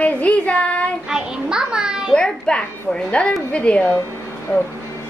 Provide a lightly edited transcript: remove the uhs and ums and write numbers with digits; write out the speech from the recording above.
Is Izay. I am Mama. We're back for another video. Oh.